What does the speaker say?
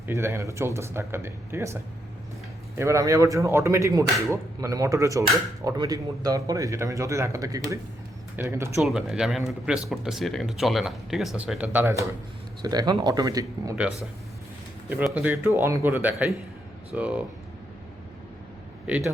এই যে দেখেন, এটা চলতেছে ধাক্কা দিয়ে, ঠিক আছে? এবার আমি আবার যখন অটোমেটিক মোডে দিব, মানে মোটরে চলবে, অটোমেটিক মোড দেওয়ার পরে যেটা আমি যতই ধাক্কাধাক্কি করি এটা কিন্তু চলবে না। এই যে আমি এখন কিন্তু প্রেস করতেছি, এটা কিন্তু চলে না, ঠিক আছে? সো এটা দাঁড়ায় যাবে। সো এটা এখন অটোমেটিক মোডে আছে। এবার আপনাদের একটু অন করে দেখাই। সো এইটা।